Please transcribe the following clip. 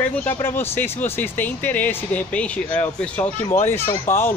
Perguntar pra vocês se vocês têm interesse, de repente, o pessoal que mora em São Paulo.